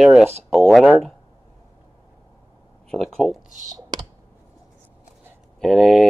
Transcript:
Darius Leonard for the Colts. And a